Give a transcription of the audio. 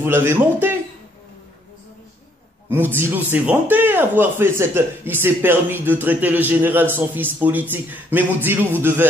Vous l'avez monté. Moudilou s'est vanté avoir fait cette... Il s'est permis de traiter le général son fils politique. Mais Moudilou, vous devez